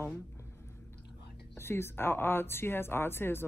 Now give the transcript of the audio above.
She has autism.